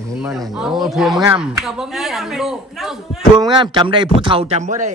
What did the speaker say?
เห็นบ่นั่น โอ้ ผู้งาม ก็บ่มีอันลูก ผู้งามจำได้ ผู้เฒ่าจำบ่ได้